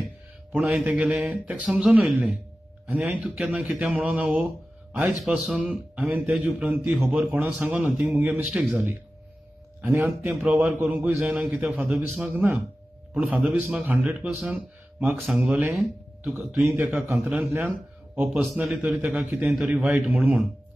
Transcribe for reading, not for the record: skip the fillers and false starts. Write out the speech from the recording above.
पूण हांवें तेगेलें तेका समजून येयल्लें आनी हांवें तुका केन्ना कितें म्हणोना हो. आयज पासून हांवें तेजे उपरांत ती खबर कोणाक सांगोना, ती मुगे मिस्टेक जाली. आनी आतां तें प्रवार करूंकूय जायना कित्याक फादर बिस्माक ना. पूण फादर बिस्माक 100% म्हाका सांगलोलें तुका तुवें तेका कांतरांतल्यान वो पर्सनली तरी तेका कितें तरी वायट म्हूण.